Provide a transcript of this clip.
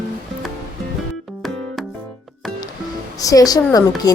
ശേഷം നമുക്ക്